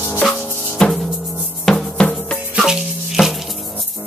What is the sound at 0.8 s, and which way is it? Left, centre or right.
Music, centre.